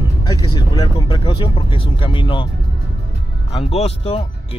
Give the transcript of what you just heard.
Hay que circular con precaución porque es un camino angosto que